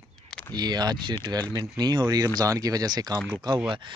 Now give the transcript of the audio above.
ये आज डेवलपमेंट नहीं हो रही, रमज़ान की वजह से काम रुका हुआ है।